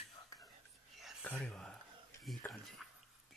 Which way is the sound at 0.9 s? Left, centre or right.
Centre.